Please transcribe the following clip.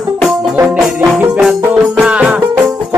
মনের বেদনা।